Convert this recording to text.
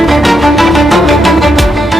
(no speech)